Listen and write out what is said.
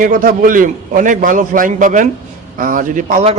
এর কথা বলি, অনেক ভালো ফ্লাইং পাবেন। আর যদি পাল্লা।